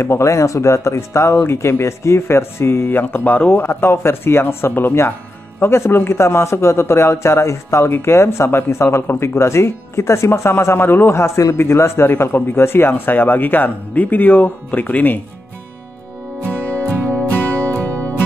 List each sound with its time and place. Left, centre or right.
0.0 s speech: left
17.7 s music: left